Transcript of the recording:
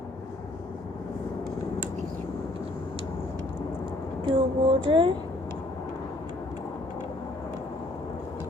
요거를.